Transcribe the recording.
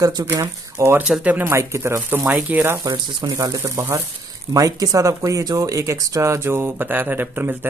कर चुके हैं हम और चलते हैं अपने माइक की तरफ। तो माइक ये रहा, फटाफट से इसको निकाल लेते हैं बाहर। माइक के साथ आपको ये जो एक एक्स्ट्रा जो बताया था अडेप्टर मिलता है।